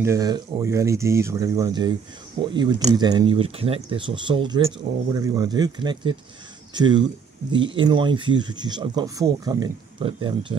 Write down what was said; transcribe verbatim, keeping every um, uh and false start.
Or your L E Ds or whatever you want to do. What you would do then, you would connect this or solder it or whatever you want to do, connect it to the inline fuse, which is, I've got four coming, but they haven't turned.